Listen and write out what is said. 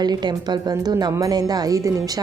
Temple ಬಂದು ನಮ್ಮನೆಯಿಂದ 5 ನಿಮಿಷ.